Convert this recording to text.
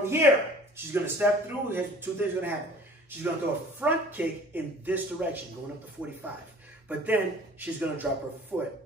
Here, she's gonna step through. Two things are gonna happen. She's gonna throw a front kick in this direction, going up to 45. But then she's gonna drop her foot.